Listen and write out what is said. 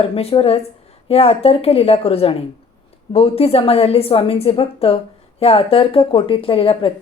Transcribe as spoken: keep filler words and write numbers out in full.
परमेश्वरच या अतर्क्य लीला करू जाणे. भोवती जमा झालेले स्वामींचे भक्त ह्या अतर्क कोटीतल्या लीला.